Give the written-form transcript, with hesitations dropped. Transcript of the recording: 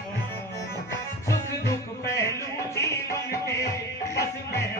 सुख दुख पहलू जीवन के बस।